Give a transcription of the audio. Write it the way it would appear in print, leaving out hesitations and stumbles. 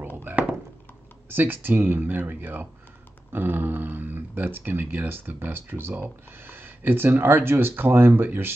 Roll that. 16, there we go. That's going to get us the best result. It's an arduous climb, but your